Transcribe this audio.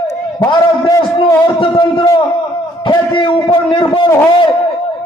ભારત દેશનું અર્થતંત્ર ખેતી ઉપર નિર્ભર હોય.